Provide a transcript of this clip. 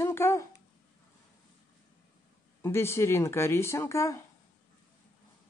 Бисеринка, рисинка.